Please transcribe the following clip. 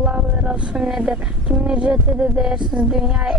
Allah ve Resulünedir. Kimin hicreti de değersiz dünya.